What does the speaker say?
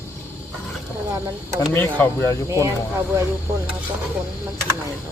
เพราะว่ามัน มันมีข้าวเบื่ออยู่ก้นหม้อ แม่น ข้าวเบื่ออยู่ก้น เฮาต้องคน มันสิไหม้ข้าว